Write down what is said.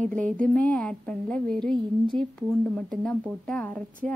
இதில் எதுவுமே ஆட் பண்ணல, வெறும் இஞ்சி பூண்டு மட்டும்தான் போட்டு அரைச்சி.